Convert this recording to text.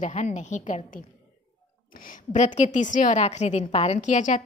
ग्रहण नहीं करती। व्रत के तीसरे और आखिरी दिन पारण किया जाता।